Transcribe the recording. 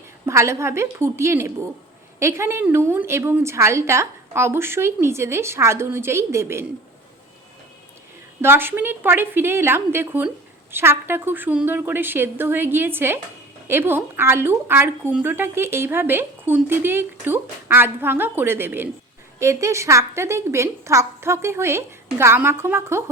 ভালোভাবে ফুটিয়ে নেব। এখানে নুন এবং ঝালটা অবশ্যই নিজেদের স্বাদ অনুযায়ী দেবেন। 10 মিনিট পরে ফিরে এলাম। দেখুন শাকটা খুব সুন্দর করে সেদ্ধ হয়ে গিয়েছে এবং আলু আর কুমড়োটাকে এইভাবে খুন্তি দিয়ে একটু আধ ভাঙা করে দেবেন। এতে শাকটা দেখবেন থকথকে হয়ে গা মাখো মাখো।